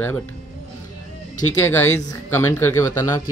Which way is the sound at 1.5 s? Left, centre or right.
Centre.